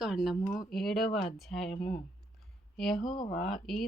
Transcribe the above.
కాండము 7వ అధ్యాయము. యెహోవా ఈ.